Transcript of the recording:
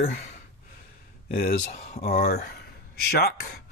Here is our shock.